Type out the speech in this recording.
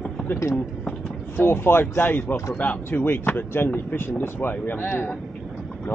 Flipping 4 or 5 days, well, for about 2 weeks, but generally fishing this way, we haven't caught one.